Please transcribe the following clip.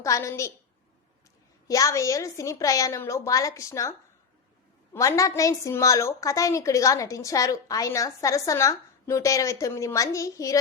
కానుంది. 50 ఏళ్ల సినీ ప్రయాణంలో బాలకృష్ణ 109 సినిమాలో కథానాయకుడిగా నటించారు. ఆయన సరసన 129 మంది హీరో.